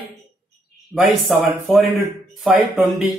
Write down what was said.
By 7, 4 into 5 20.